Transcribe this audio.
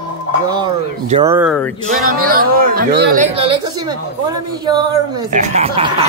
George. George. Bueno, amiga, la Alexa sí me... Hola, mi George. Me decía.